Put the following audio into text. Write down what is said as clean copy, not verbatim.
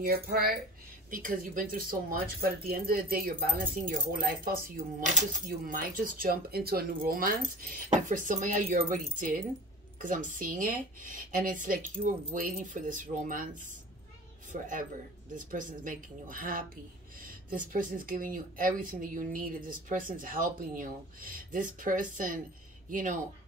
Your part, because you've been through so much, but at the end of the day, you're balancing your whole life out, so you might just jump into a new romance. And for some of you, you already did, because I'm seeing it, and it's like you were waiting for this romance forever. This person's making you happy. This person's giving you everything that you needed. This person's helping you. This person, you know,